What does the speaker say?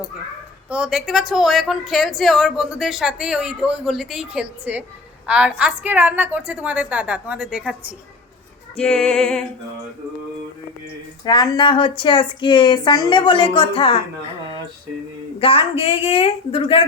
ওকে, তো দেখতে পাচ্ছ ও এখন খেলছে ওর বন্ধুদের সাথে, ওই ওই গলিতেই খেলছে। আর আজকে রান্না করছে তোমাদের দাদা, তোমাদের দেখাচ্ছি যে রান্না হচ্ছে আজকে সানডে বলে কথা। গান গেয়ে গেয়ে দুর্গার।